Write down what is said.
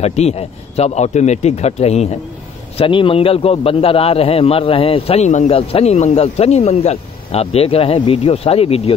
घटी हैं, सब ऑटोमेटिक घट रही हैं। शनि मंगल को बंदर आ रहे हैं, मर रहे हैं, शनि मंगल शनि मंगल शनि मंगल। आप देख रहे हैं वीडियो, सारी वीडियो।